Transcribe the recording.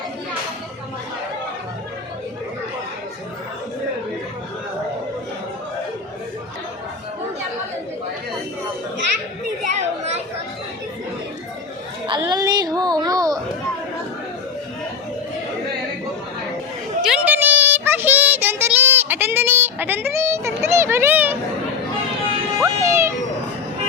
আল্লাহ হো হো। টুনটুনি পাখি, টুনটুনি, টুনটুনি, টুনটুনি, টুনটুনি করে। ওকে।